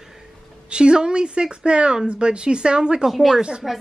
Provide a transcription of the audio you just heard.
She's only 6 pounds, but she sounds like a horse.